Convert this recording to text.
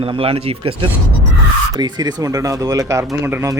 നമ്മളാണ് chief guest. 3 series കൊണ്ടുവരണോ അതുപോലെ carbon കൊണ്ടുവരണോ.